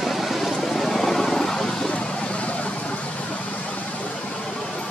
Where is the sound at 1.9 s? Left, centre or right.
Left.